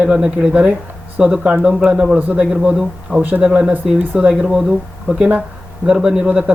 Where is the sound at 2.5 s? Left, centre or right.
Centre.